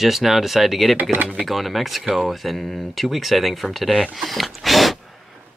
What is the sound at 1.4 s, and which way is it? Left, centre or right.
Speech, centre.